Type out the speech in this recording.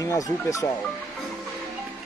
Azul, pessoal.